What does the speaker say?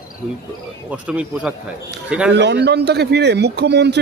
অষ্টমীর প্রসাদ খায়। সেখানে লন্ডন থেকে ফিরে মুখ্যমন্ত্রী।